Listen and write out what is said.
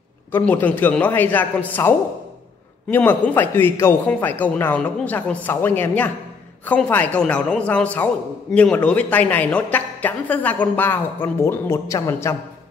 Con 1 thường thường nó hay ra con 6. Nhưng mà cũng phải tùy cầu, không phải cầu nào nó cũng ra con 6 anh em nhá. Không phải cầu nào nó cũng ra con 6, nhưng mà đối với tay này nó chắc chắn sẽ ra con 3 hoặc con 4 100%.